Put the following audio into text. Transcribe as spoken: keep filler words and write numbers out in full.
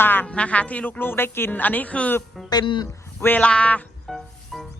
างนะคะ ที่ลูกๆได้กิน อันนี้คือเป็นเวลา